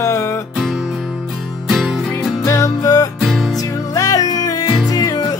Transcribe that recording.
Remember to let her into your